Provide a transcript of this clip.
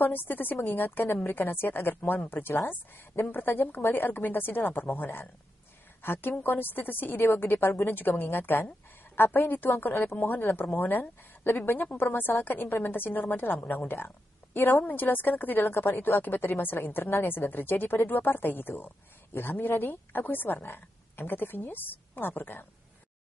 Konstitusi mengingatkan dan memberikan nasihat agar pemohon memperjelas dan mempertajam kembali argumentasi dalam permohonan. Hakim Konstitusi I Dewa Gede Palguna juga mengingatkan, apa yang dituangkan oleh pemohon dalam permohonan lebih banyak mempermasalahkan implementasi norma dalam undang-undang. Irawan menjelaskan ketidaklengkapan itu akibat dari masalah internal yang sedang terjadi pada dua partai itu. Ilham Iradi, Agus Warna, MKTV News melaporkan.